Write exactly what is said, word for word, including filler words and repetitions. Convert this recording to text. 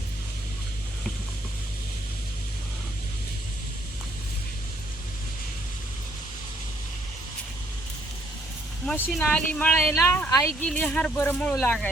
Machine आली मळायला, आई गेली हरभर मळू लागायला.